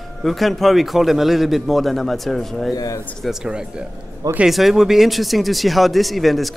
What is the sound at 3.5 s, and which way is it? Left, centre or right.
Speech, centre.